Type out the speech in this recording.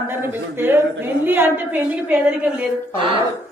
అందరిని పిలిస్తే పెళ్లి అంటే పెళ్లికి పేదరికం లేదు.